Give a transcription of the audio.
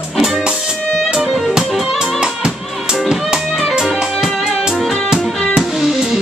(no speech)